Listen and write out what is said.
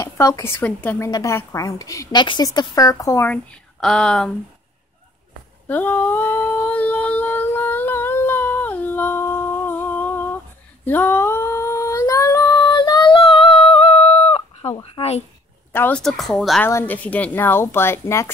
Focus with them in the background. Next is the Furcorn. La la la la la la la la la la la. Oh, hi. That was the cold island, if you didn't know, but next.